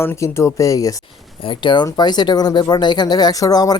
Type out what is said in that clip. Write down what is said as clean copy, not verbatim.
Round কিন্তু ও পেয়ে গেছে, একটা রাউন্ড পাইছে, এটা কোনো ব্যাপার না। এখানে দেখো 100 আমার।